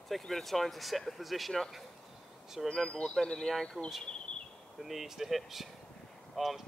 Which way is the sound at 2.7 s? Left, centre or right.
Centre.